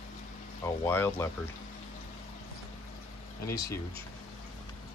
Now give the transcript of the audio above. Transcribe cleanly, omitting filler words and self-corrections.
A wild leopard. And he's huge.